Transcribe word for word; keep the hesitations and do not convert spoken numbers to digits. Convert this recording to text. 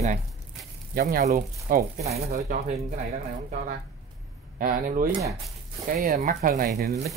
Này giống nhau luôn. Ồ, cái này nó sẽ cho thêm cái này đó, cái này không cho ta. À, anh em lưu ý nha, cái mắc hơn này thì nó.